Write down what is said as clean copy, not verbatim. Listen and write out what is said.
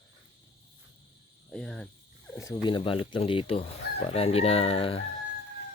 Ayan. So binabalot lang dito para hindi na.